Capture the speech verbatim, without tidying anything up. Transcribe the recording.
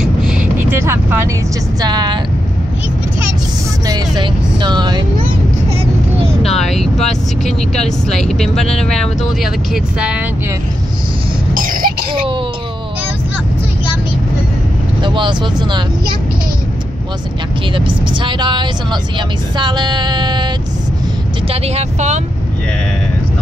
He did have fun. He's just uh, He's pretending snoozing. No. No. Bryce, can you go to sleep? You've been running around with all the other kids there, haven't you? Oh. There was lots of yummy food. There was, wasn't there? Yucky. Wasn't yucky. There was potatoes and lots of yummy salads. Did Daddy have fun? Yeah.